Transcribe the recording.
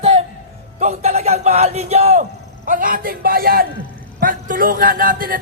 Kung talagang mahal ninyo ang ating bayan, pagtulungan natin.